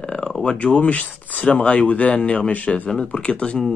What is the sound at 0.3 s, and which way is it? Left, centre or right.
Speech, left.